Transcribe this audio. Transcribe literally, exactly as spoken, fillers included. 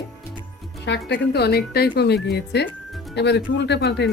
শাকটা কিন্তু অনেকটাই কমে গিয়েছে। এবার একটু উল্টে পাল্টে।